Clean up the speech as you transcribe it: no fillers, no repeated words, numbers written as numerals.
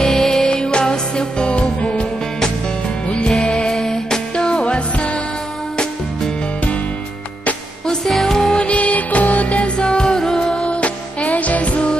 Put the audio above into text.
Veio ao seu povo, mulher, doação. O seu único tesouro é Jesus.